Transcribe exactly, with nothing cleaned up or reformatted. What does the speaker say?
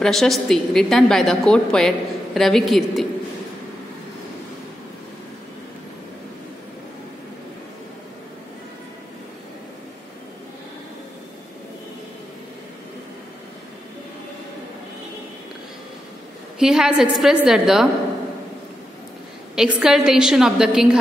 Prashasti written by the court poet Ravikirti. He has expressed that the exaltation of the King.